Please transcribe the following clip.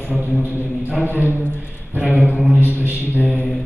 Foarte multă demnitate în perioada comunistă și de